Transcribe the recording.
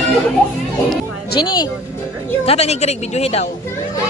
Jenny, kata ni Greg, videohi daw.